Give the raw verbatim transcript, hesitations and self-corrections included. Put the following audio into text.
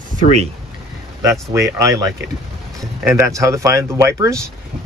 Three. That's the way I like it. And that's how to find the wipers.